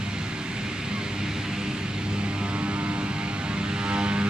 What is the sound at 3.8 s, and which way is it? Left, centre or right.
Vehicle, right.